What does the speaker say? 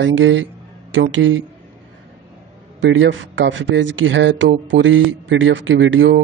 आएंगे, क्योंकि पीडीएफ काफ़ी पेज की है तो पूरी पीडीएफ की वीडियो।